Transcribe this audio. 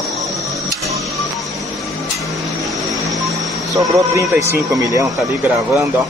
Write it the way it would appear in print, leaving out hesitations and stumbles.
Sobrou 35 milhões, tá ali gravando, ó.